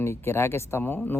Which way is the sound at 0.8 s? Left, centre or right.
Left.